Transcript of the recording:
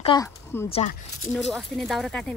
का जा यिनीहरू अस्ति नै दाउरा काट्ने।